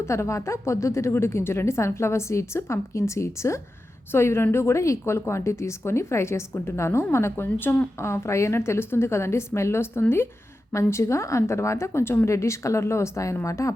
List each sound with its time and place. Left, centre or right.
0.0 s a woman's voice: left